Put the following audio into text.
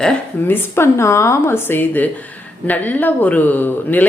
Miss பண்ணாமல் செய்து நல்ல ஒரு நிலை.